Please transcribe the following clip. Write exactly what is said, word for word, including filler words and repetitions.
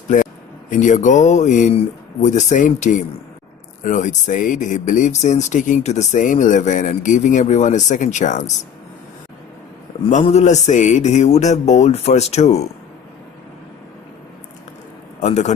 Player India go in with the same team. Rohit said he believes in sticking to the same eleven and giving everyone a second chance. Mahmudullah said he would have bowled first too. On the